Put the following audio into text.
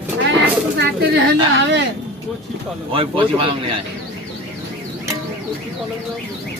ওই কচি পালং নিয়ে আয়।